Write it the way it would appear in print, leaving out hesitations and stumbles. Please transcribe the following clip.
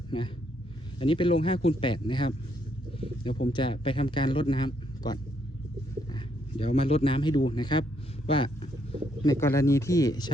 นะ อันนี้เป็นโรง5x8นะครับ เดี๋ยวผมจะไปทำการรดน้ำก่อน เดี๋ยวมารดน้ำให้ดูนะครับ ว่า ในกรณีที่ใช้